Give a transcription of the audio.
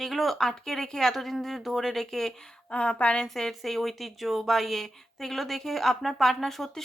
যেগুলো আটকে রেখে এতদিন ধরে রেখে প্যারেন্টসের সেই ঐতিহ্য বা ইয়ে, সেগুলো দেখে আপনার পার্টনার সত্যি।